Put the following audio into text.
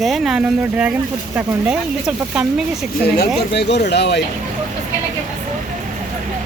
ನಾನೊಂದು dragon fruit ತಗೊಂಡೆ. ಇಲ್ಲಿ ಸ್ವಲ್ಪ ಕಮ್ಮಿಗೆ ಸಿಗ್ತದೆ ನನಗೆ. 40 ರೂಪಾಯಿ ಕೊರಡ.